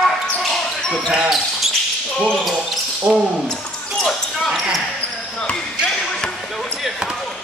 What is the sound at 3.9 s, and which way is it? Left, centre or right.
Basketball bounce, centre.